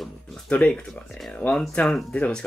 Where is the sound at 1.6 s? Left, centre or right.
Centre.